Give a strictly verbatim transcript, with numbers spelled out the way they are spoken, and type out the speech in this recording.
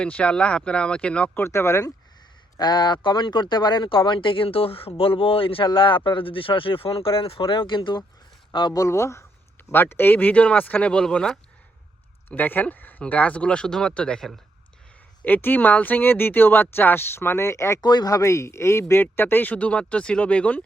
ইনশাআল্লাহ আপনারা আমাকে নক করতে পারেন, কমেন্ট করতে পারেন। কমেন্টে কিন্তু বলবো ইনশাআল্লাহ। আপনারা যদি সরাসরি ফোন করেন, ফোনেও কিন্তু বলবো, বাট এই ভিডিওর মাঝখানে বলবো না। দেখেন গাছগুলো শুধুমাত্র দেখেন, এটি মালচিংয়ে দ্বিতীয়বার চাষ, মানে একইভাবেই এই বেডটাতেই শুধুমাত্র ছিল বেগুন।